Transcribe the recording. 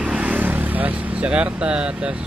Transjakarta,